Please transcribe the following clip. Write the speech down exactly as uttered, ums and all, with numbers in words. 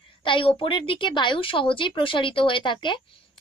তাই ওপরের দিকে বায়ু সহজেই প্রসারিত হয়ে থাকে।